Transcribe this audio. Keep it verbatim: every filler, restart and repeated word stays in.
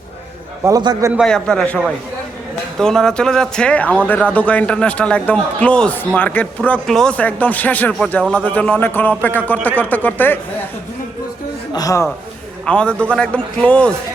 ভালো থাকবেন ভাই আপনারা সবাই। তো ওনারা চলে যাচ্ছে। আমাদের রাধুকা ইন্টারন্যাশনাল একদম ক্লোজ, মার্কেট পুরো ক্লোজ, একদম শেষের পর্যায়ে। ওনাদের জন্য অনেকক্ষণ অপেক্ষা করতে করতে করতে, হ্যাঁ, আমাদের দোকান একদম ক্লোজ।